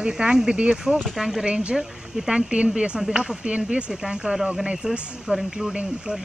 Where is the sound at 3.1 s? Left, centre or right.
Right.